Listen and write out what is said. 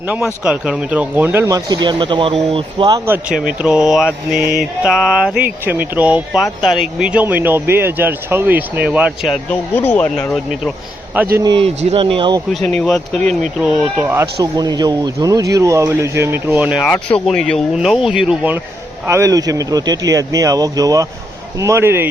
નમસ્કાર ખેડૂત મિત્રો, ગોંડલ માર્કેટ યાર્ડમાં તમારું સ્વાગત છે મિત્રો. આજની તારીખ છે મિત્રો 5 તારીખ, બીજો મહિનો 2026ને વાર છે આજનો ગુરુવારના રોજ. મિત્રો, આજની જીરાની આવક વિશેની વાત કરીએ ને મિત્રો, તો 800 ગુણી જેવું જૂનું જીરું આવેલું છે મિત્રો અને 800 ગુણી જેવું નવું જીરું પણ આવેલું છે મિત્રો. તેટલી આજની આવક જોવા મળી રહી.